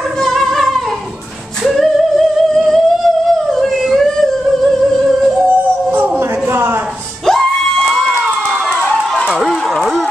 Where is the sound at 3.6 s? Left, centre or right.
Centre.